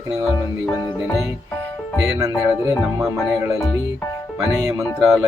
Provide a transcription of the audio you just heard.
ಟೆಕ್ನಿಕಲ್ನೊಂದಿಗೆ ಬಂದಿದ್ದೇನೆ. ಏನಂತ ಹೇಳಿದ್ರೆ, ನಮ್ಮ ಮನೆಗಳಲ್ಲಿ ಮನೆಯ ಮಂತ್ರಾಲಯ.